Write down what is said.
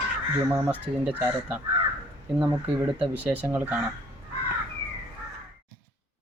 ജുമാ മസ്ജിദിന്റെ ചാരത്താണ്. ഇന്ന് നമുക്ക് ഇവിടുത്തെ വിശേഷങ്ങൾ കാണാം.